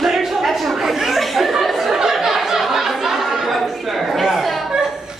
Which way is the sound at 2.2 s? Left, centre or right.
Centre.